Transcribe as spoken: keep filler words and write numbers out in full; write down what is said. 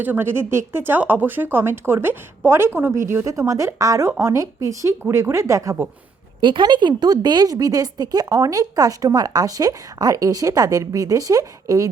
তোমরা যদি দেখতে চাও অবশ্যই কমেন্ট করবে, পরে কোনো ভিডিওতে তোমাদের আরও অনেক বেশি ঘুরে ঘুরে দেখাবো। এখানে কিন্তু দেশ বিদেশ থেকে অনেক কাস্টমার আসে আর এসে তাদের বিদেশে এই।